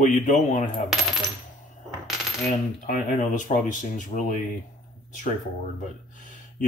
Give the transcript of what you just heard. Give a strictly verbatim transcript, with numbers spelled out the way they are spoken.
What you don't want to have happen, and I, I know this probably seems really straightforward, but you